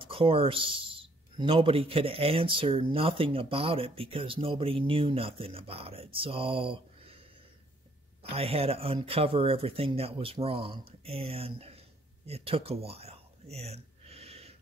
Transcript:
Of course, nobody could answer nothing about it because nobody knew nothing about it. So I had to uncover everything that was wrong, and it took a while. And